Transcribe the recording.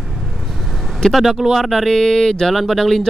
Kita udah keluar dari Jalan Padang Linjong.